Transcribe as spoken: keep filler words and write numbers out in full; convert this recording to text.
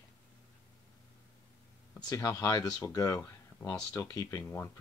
Let's see how high this will go while still keeping one percent.